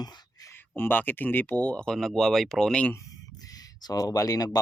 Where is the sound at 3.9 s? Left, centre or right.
Left.